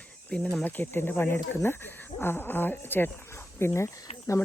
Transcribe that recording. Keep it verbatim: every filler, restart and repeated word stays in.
പിന്നെ നമ്മളെ കെട്ടിന്റെ പണിയെടുക്കുന്ന ആ ആ ചേട്ടൻ, പിന്നെ നമ്മുടെ.